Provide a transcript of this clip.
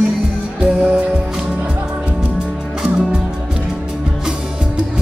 Down.